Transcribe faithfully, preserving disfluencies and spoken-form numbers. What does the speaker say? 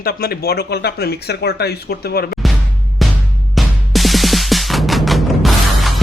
আপনার বড় কলটা আপনার মিক্সার কলটা ইউজ করতে পারবেন।